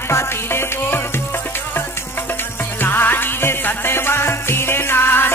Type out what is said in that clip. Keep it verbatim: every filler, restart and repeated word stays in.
पति रे को लाई रे सतवंती रे नारी।